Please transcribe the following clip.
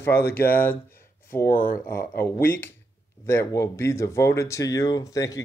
Father God, for a week that will be devoted to you. Thank you,